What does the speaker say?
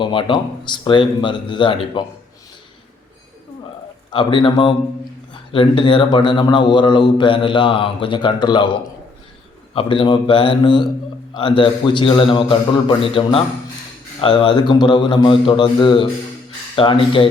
மாட்டோம், ஸ்ப்ரே மருந்து தான் அடிப்போம். அப்படி நம்ம 2 நேரம் பண்ணினோம்னா ஓரளவு பேனெல்லாம் கொஞ்சம் கண்ட்ரோல் ஆகும். அப்படி நம்ம பேனு அந்த பூச்சிகளை நம்ம கண்ட்ரோல் பண்ணிட்டோம்னா அதுக்கும் பிறகு நம்ம தொடர்ந்து டானிக்.